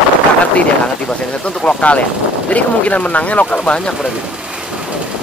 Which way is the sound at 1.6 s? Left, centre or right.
Left.